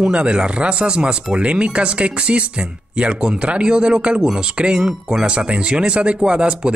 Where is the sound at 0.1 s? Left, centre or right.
Right.